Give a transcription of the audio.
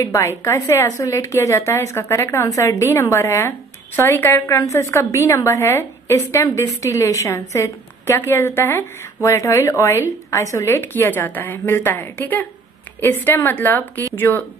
Bye कैसे isolate किया जाता है? इसका correct answer D number है, sorry correct answer इसका बी नंबर है, स्टेम डिस्टिलेशन से क्या किया जाता है? Volatile oil isolate किया जाता है, मिलता है, ठीक है। स्टेम मतलब कि जो